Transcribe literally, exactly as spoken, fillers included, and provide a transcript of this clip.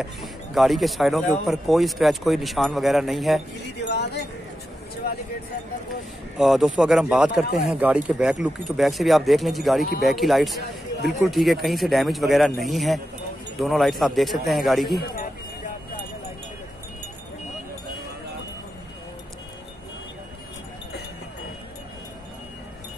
गाड़ी के साइडों के ऊपर कोई स्क्रैच, कोई निशान वगैरह नहीं है। दोस्तों अगर हम बात करते हैं गाड़ी के बैक लुक की, तो बैक से भी आप देख लें जी, गाड़ी की बैक की लाइट्स बिल्कुल ठीक है, कहीं से डैमेज वगैरह नहीं है। दोनों लाइट्स आप देख सकते हैं गाड़ी की।